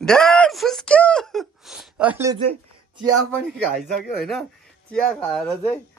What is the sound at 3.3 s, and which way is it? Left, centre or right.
Speech, centre.